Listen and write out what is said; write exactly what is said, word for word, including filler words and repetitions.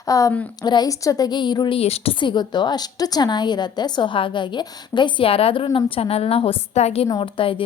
Rice ಜೊತೆಗೆ ಈರುಳ್ಳಿ ಎಷ್ಟು ಸಿಗುತ್ತೋ ಅಷ್ಟು ಚೆನ್ನಾಗಿರತ್ತೆ. ಸೊ ಹಾಗಾಗಿ ಗೈಸ್, ಯಾರಾದರೂ ನಮ್ಮ ಚಾನಲ್ನ ಹೊಸದಾಗಿ ನೋಡ್ತಾ ಇದ್ದೀರಾ.